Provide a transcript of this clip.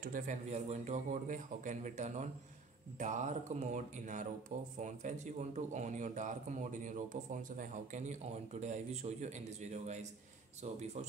Today friend, we are going to talk about guys, how can we turn on dark mode in our Oppo phone. Friends, you want to on your dark mode in your Oppo phone, so how can you on? Today I will show you in this video guys. So before